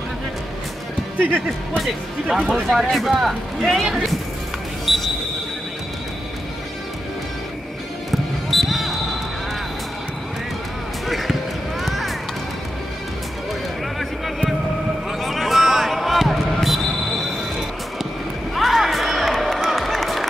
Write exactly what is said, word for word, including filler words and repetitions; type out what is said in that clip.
Bagus, Faresa.